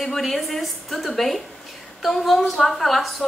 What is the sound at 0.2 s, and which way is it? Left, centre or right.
A woman's voice, centre.